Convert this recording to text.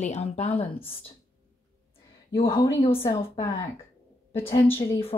Unbalanced. You're holding yourself back, potentially from